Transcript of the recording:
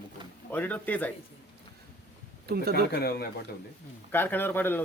Auditor तेच आहेत. तुमचा जो कारखान्यावर नाही पाठवले. कारखान्यावर पाठवलं.